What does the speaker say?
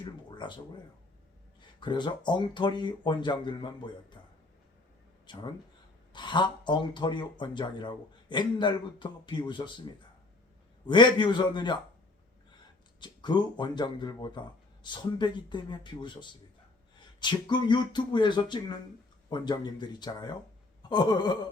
몰라서 그래요. 그래서 엉터리 원장들만 모였다. 저는 다 엉터리 원장이라고 옛날부터 비웃었습니다. 왜 비웃었느냐? 그 원장들보다 선배기 때문에 비웃었습니다. 지금 유튜브에서 찍는 원장님들 있잖아요.